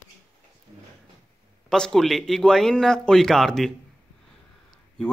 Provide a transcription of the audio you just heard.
Pasculli, Higuain o Icardi?